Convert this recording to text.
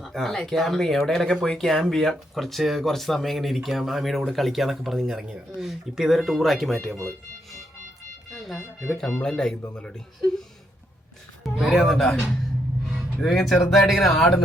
Camp ചെയ്യാം, എവിടെയെങ്കിലൊക്കെ പോയി ക്യാമ്പ് ചെയ്യാം, കുറച്ച് കുറച്ച് സമയം ഇങ്ങനെ ഇരിക്കാം, ആമിയുടെ കൂടെ കളിക്കാന്നൊക്കെ പറഞ്ഞ് ഇങ്ങ് ഇറങ്ങിയത്. ഇപ്പൊ ഇതൊരു ടൂറാക്കി മാറ്റി നമ്മള്. ഇത് കംപ്ലൈന്റ് ആയി തോന്നല്ലോടി. പേടിയാന്നുണ്ടാ? ഇതിങ്ങനെ ചെറുതായിട്ട് ഇങ്ങനെ ആടുന്നു.